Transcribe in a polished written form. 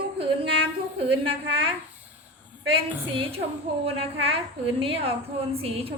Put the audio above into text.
ทุกผืนงามทุกผืนนะคะ เป็นสีชมพูนะคะ ผืนนี้ออกโทนสีชม